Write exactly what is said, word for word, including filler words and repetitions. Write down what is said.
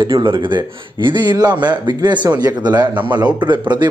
ஷெட்யூலில் இருக்குது. இது இல்லாமல் விக்னேஷ் சிவன் இயக்கத்தில் நம்ம லவ் டுடே பிரதீப்.